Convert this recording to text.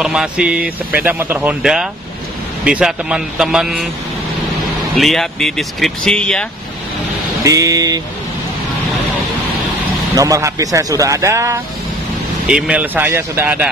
Informasi sepeda motor Honda bisa teman-teman lihat di deskripsi ya. Di nomor HP saya sudah ada, email saya sudah ada.